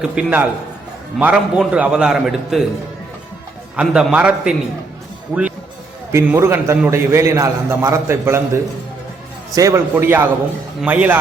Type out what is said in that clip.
பின்னால் மரம் போன்று அவதாரம் எடுத்து அந்த மரத்தின் உள் பின் முருகன் தன்னுடைய வேலினால் அந்த மரத்தை பிளந்து சேவல் கொடியாகவும் மயிலாகவும்.